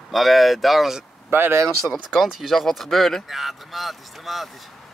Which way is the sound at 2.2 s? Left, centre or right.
Centre.